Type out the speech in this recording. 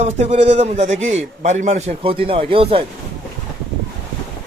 ব্যবস্থা করে দিয়ে দেবো যাতে কি বাড়ির মানুষের ক্ষতি না হয়, কেউ চাই।